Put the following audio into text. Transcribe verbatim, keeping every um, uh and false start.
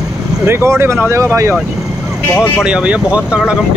Record ही बना देगा भाई आज। बहुत बढ़िया भैया, बहुत तगड़ा।